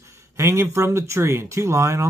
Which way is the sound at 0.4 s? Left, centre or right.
Right.